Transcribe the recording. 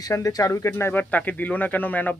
ঈশান দে 4 wicket না, এবার তাকে দিল না কেন ম্যান অফ